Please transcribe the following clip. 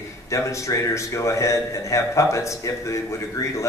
demonstrators go ahead and have puppets if they would agree to let